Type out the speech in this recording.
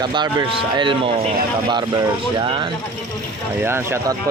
Kabarbers Elmo, Kabarbers, yan. Ayan, shout out po.